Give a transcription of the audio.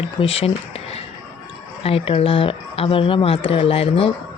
Admission ആയിട്ടുള്ള അവരുടെ മാത്രമേ ഉള്ളായിരുന്നു.